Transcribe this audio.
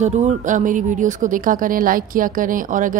ज़रूर मेरी वीडियोस को देखा करें, लाइक किया करें और अगर।